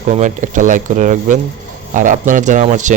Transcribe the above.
Comment, একটা like করে রাখবেন। আর আপনারা যারা আমার